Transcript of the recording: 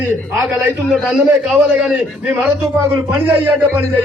ఆకలి అవుతుందంటే అన్నమే కావాలి కానీ మీ మరతుపాకులు పని చెయ్యంటే పని.